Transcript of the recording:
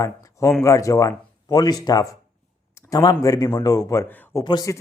Home guard જવાન, police staff, તમામ ગરબી મંડળો ઉપર ઉપસ્થિત.